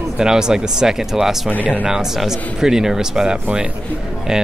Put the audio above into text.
Then I was like the second to last one to get announced. I was pretty nervous by that point.